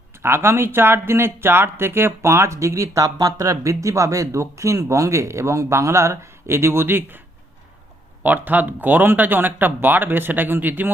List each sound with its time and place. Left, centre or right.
0.2 s speech: right
8.2 s speech: right